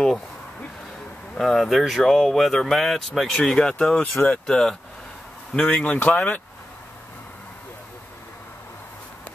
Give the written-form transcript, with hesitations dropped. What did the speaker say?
There's your all-weather mats. Make sure you got those for that New England climate.